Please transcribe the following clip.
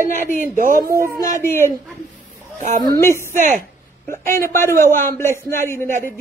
Nadine, don't move, Nadine. I miss say anybody who want bless Nadine in the